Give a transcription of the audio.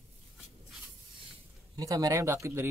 Ini kameranya udah aktif dari